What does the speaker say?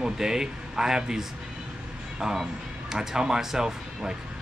Day I have these, I tell myself like,